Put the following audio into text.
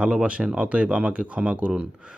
ভালোবাসেন, অতএব আমাকে ক্ষমা করুন।